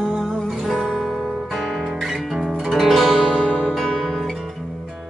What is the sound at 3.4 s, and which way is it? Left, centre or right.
Music, left.